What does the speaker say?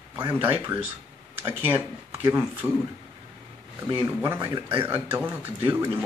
Buy him diapers. I can't give him food. I mean, what am I gonna... I don't know what to do anymore.